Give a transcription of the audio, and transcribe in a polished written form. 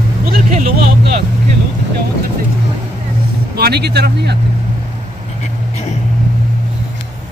उधर खेलो आप, घास पे खेलो, उधर जाओ, उधर देखो, पानी की तरफ नहीं आते।